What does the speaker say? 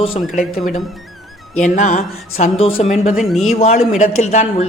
சந்தோஷம் கிடைத்துவிடும். ஏன்னா சந்தோஷம் என்பது நீ வாழும் இடத்தில்தான்.